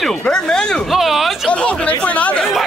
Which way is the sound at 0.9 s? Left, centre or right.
Centre.